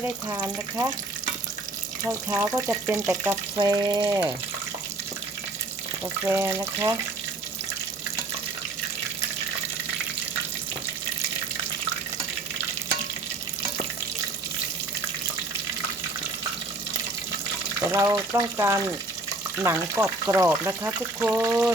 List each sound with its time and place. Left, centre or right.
0.0 s frying: centre
2.0 s frying: centre
6.2 s frying: centre
17.7 s frying: centre